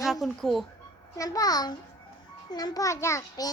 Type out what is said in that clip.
คะคุณครู น้ำปอ น้ำปออยากเป็น